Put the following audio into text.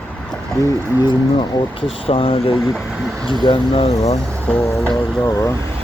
Bir 20-30 tane de gidenler var. Kovalarda var.